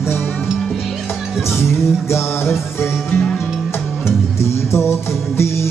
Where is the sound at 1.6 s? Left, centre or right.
Left.